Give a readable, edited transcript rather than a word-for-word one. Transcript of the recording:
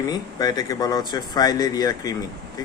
বা এটাকে বলা হচ্ছে ফাইলেরিয়া কৃমি, ঠিক।